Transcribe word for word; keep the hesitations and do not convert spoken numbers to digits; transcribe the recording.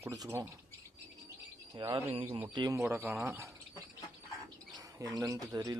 குடிச்சுக்கும். யாரும் இன்றைக்கி முட்டையும் போட காணோம், என்னன்ட்டு தெரியல.